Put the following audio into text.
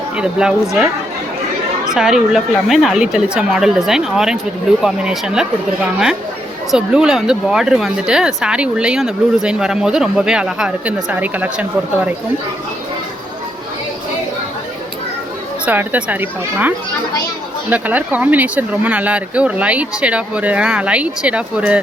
இது ப்ளவுஸு. சாரீ உள்ள ஃபுல்லாமே இந்த அள்ளி தெளித்த model design orange with blue காம்பினேஷனில் கொடுத்துருக்காங்க. ஸோ ப்ளூவில் வந்து பார்ட்ரு வந்துட்டு சாரீ உள்ளேயும் அந்த ப்ளூ டிசைன் வரும்போது ரொம்பவே அழகாக இருக்குது இந்த சாரீ கலெக்ஷன் பொறுத்த வரைக்கும். ஸோ அடுத்த சாரீ பார்க்கலாம். இந்த கலர் காம்பினேஷன் ரொம்ப நல்லா இருக்குது. ஒரு light shade of ஒரு.